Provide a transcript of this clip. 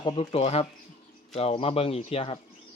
ครบทุกตัวครับ เรามาเบิ่งอีกเทียครับ